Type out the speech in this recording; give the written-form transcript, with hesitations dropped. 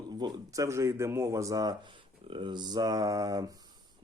Це вже йде мова за.